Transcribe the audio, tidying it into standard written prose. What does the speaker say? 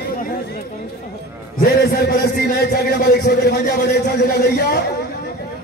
ज़ेरे सरपरस्ती मैच चक नंबर 153 बड़े जिला लैया।